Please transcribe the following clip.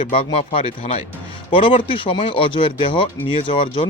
বাগমা ফাঁড়ি থানায়। পরবর্তী সময়ে অজয়ের দেহ নিয়ে যাওয়ার জন্য।